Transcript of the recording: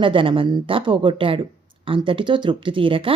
ధనమంతా పోగొట్టాడు. అంతటితో తృప్తి తీరక.